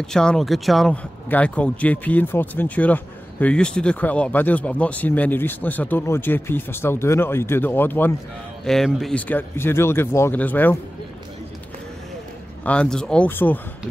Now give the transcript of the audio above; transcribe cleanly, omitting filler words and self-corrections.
Channel, good channel, a guy called JP in Fuerteventura, who used to do quite a lot of videos, but I've not seen many recently, so I don't know, JP, if you're still doing it or you do the odd one. But he's a really good vlogger as well. And there's also the